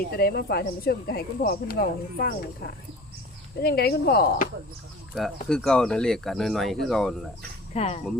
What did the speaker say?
ตัวใดมาฝากท่านผู้ชมก็ให้คุณพ่อเพิ่นเว้าให้ฟังค่ะ เป็นจังไดคุณพ่อ ก็คือเก่าน่ะเลขกันหน่อยๆคือเก่านั่นแหละ ค่ะ บ่